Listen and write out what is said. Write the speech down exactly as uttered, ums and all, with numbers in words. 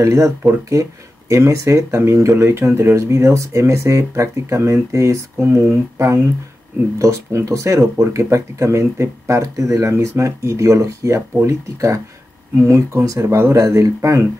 Realidad, porque M C, también yo lo he dicho en anteriores videos, M C prácticamente es como un P A N dos punto cero, porque prácticamente parte de la misma ideología política muy conservadora del P A N.